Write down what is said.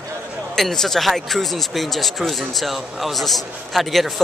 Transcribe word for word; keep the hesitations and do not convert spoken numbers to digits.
In such a high cruising speed, just cruising. So I was just had to get her.